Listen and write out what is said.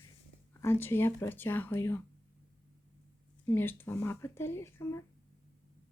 Адже я протягую між двома петельками.